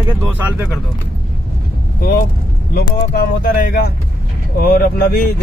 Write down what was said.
कि 2 साल पे कर दो, तो लोगों का काम होता रहेगा और अपना भी।